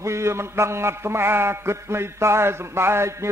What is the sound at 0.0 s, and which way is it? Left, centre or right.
A man's voice, right.